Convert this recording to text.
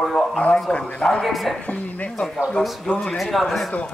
これを争う大激戦。前回私41なんです。